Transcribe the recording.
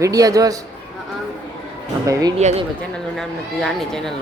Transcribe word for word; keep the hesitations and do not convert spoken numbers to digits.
Video જોશ? હા ભાઈ, video જોઈ, ચેનલનું નામ નથી, આની ચેનલ.